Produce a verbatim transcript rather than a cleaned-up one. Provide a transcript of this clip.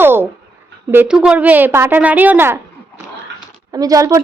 বেথু করবে, পাটা নাড়িও না। আমি জল।